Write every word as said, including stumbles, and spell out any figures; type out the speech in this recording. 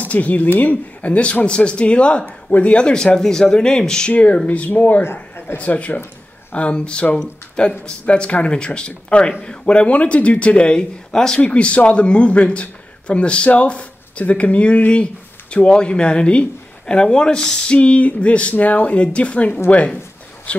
Tehillim, and this one says Tehillah, where the others have these other names, Shir, Mizmor, et cetera. Um, so that's, that's kind of interesting. All right, what I wanted to do today, last week we saw the movement from the self to the community to all humanity, and I want to see this now in a different way. So